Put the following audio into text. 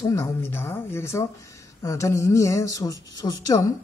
나옵니다. 여기서 저는 임의의 소수점.